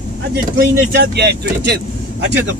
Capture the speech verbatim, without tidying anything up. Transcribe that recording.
I just cleaned this up yesterday too. I took a